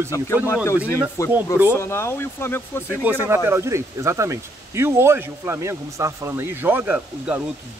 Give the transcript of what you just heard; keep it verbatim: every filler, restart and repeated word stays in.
Foi Porque o Mateuzinho foi comprou profissional e o Flamengo ficou sem ficou sem lateral direito, exatamente. E hoje o Flamengo, como você estava falando aí, joga os garotos.